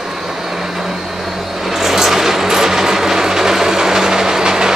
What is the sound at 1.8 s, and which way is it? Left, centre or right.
Vehicle, centre.